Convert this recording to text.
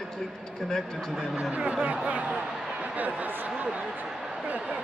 Connected to them in any way.